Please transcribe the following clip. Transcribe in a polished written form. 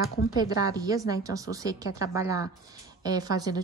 Com pedrarias, né? Então, se você quer trabalhar fazendo